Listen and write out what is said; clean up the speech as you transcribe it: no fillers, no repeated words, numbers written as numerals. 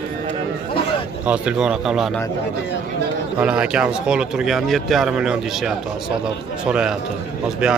Hozir telefon raqamlarini aytamiz. Mana akamiz qo'li turganda 7,5 million deyishyapti, hozir savdo so'rayapti. Hozir.